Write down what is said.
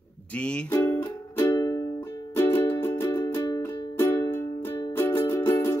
D.